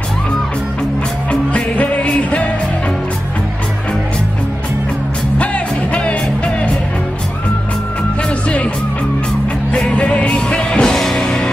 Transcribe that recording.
Hey, hey, hey. Hey, hey, hey. Tennessee. Hey, hey, hey.